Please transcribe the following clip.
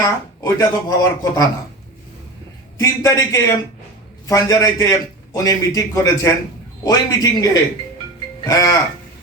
ওইটা তো পাওয়ার কথা না। 3 তারিখে ফানজারাইতে উনি মিটিং করেছেন। ওই মিটিংয়ে